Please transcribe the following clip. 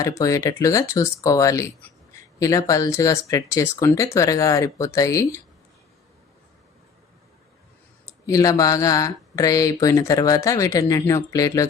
ఆరిపోయేటట్లుగా చూసుకోవాలి. ఇలా పలుచగా స్ప్రెడ్ చేసుకుంటే త్వరగా ఆరిపోతాయి. ఇలా బాగా డ్రై అయిపోయిన తర్వాత వీటన్నింటిని ఒక ప్లేట్లో.